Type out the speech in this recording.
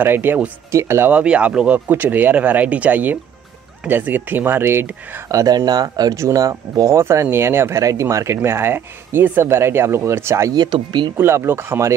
Variety है। उसके अलावा भी आप लोगों को कुछ रेयर वैरायटी चाहिए, जैसे कि थीमा रेड, अदरना, अर्जुना, बहुत सारा नया नया वैरायटी मार्केट में आया है। ये सब वैरायटी आप लोग को अगर चाहिए तो बिल्कुल आप लोग हमारे।